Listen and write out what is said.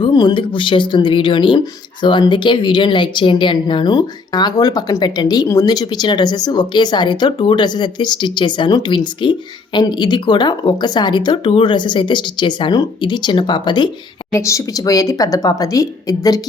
ముందుకు పుష్ చేస్తుంది వీడియోని. సో అందుకే వీడియోని లైక్ చేయండి అంటున్నాను. నాగోలు పక్కన పెట్టండి. ముందు చూపించిన డ్రెస్సెస్ ఒకే సారీతో 2 డ్రెస్సెస్ అయితే స్టిచ్ చేశాను ట్విన్స్కి. అండ్ ఇది కూడా ఒక సారీతో 2 డ్రెస్సెస్ అయితే స్టిచ్ చేశాను. ఇది చిన్న పాపది. నెక్స్ట్ చూపించబోయేది పెద్ద పాపది. ఇద్దరికి.